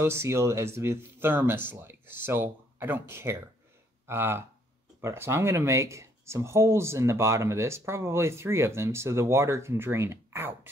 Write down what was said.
Sealed as to be thermos-like, so I don't care. So I'm going to make some holes in the bottom of this, probably 3 of them, so the water can drain out.